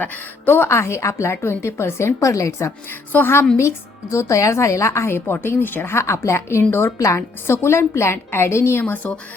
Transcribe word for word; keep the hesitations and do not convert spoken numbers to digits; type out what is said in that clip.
तो आहे आपला ट्वेंटी पर्सेंट परलाईटचा. सो हा मिक्स जो तयार झालेला आहे पॉटिंग मिक्सचर, हा आपल्या indoor plant, succulent plant, adenium असो.